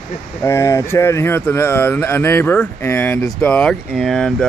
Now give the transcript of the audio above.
And chatting here with a neighbor and his dog, and